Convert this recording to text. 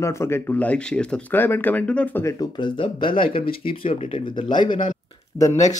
Not forget to like, share, subscribe and comment. Do not forget to press the bell icon, which keeps you updated with the live analysis. The next